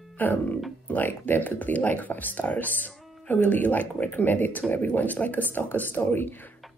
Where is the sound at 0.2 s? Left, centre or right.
Left.